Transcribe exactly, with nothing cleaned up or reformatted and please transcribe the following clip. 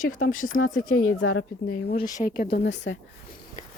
Там шістнадцять яєць зараз під нею, може, ще яке донесе.